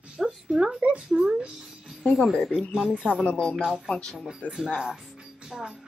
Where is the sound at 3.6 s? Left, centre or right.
Centre.